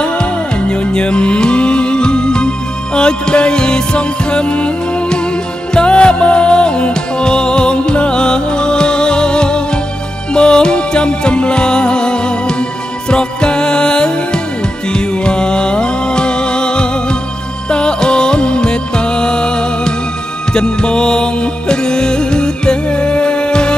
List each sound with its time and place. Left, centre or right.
0.0 s music: centre
5.8 s music: left